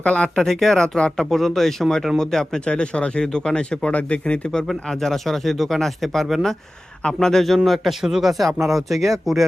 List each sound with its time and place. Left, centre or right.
0.0 s speech: left
0.4 s a man's voice: centre
4.7 s a man's voice: centre